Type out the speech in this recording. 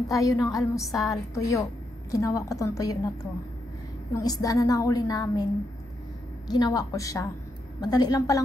Tayo ng almusal, tuyo. Ginawa ko tong tuyo na to. Yung isda na nahuli namin, ginawa ko siya. Madali lang palang.